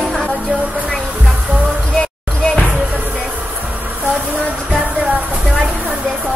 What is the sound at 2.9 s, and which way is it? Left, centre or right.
Music, right.